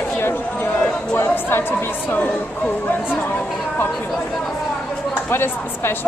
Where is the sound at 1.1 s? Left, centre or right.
Left.